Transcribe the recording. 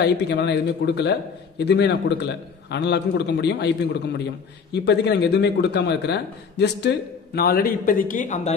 IP camera நான் எதுவுமே கொடுக்கல, எதுவுமே நான் கொடுக்கல. அனலாக்கும் கொடுக்க முடியும், ஐபியும் கொடுக்க முடியும். இப்போதைக்கு நான் எதுவுமே கொடுக்காம இருக்கிறேன். ஜஸ்ட்டு நான் ஆல்ரெடி இப்போதைக்கு அந்த